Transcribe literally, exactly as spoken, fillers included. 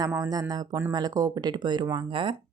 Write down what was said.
அம்மா வந்து அந்த பொண்ணு மேலே கோவப்பட்டுட்டு போயிடுவாங்க.